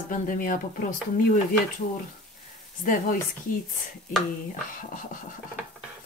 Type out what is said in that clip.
Będę miała po prostu miły wieczór z The Voice Kids i.